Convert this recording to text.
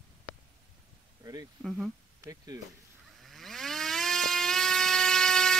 Ready? Mm-hmm. Take two.